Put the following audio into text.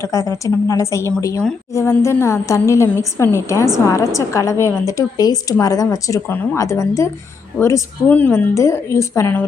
இருக்கிறத வச்சு நம்மளால் செய்ய முடியும். இதை வந்து நான் தண்ணியில் மிக்ஸ் பண்ணிட்டேன். ஸோ அரைச்ச கலவையை வந்துட்டு பேஸ்ட் மாதிரி தான் வச்சுருக்கணும். அது வந்து ஒரு ஸ்பூன் வந்து யூஸ் பண்ணணும்.